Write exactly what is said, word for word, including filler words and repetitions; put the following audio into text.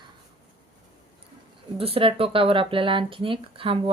दुसऱ्या टोकावर आपल्याला आणखीन एक खांब.